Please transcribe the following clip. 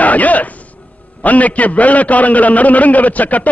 S, அன்னைக்கு வெள்ளக்காரங்களை நடுநடுங்க வச்ச கட்ட.